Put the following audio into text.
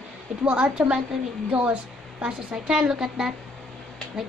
It will automatically go as fast as I can. Look at that. Like